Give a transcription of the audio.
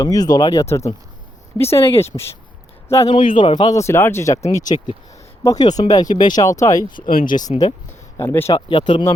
100 dolar yatırdın. Bir sene geçmiş. Zaten o 100 dolar fazlasıyla harcayacaktın, gidecekti. Bakıyorsun belki 5-6 ay öncesinde, yani 5 yatırımdan.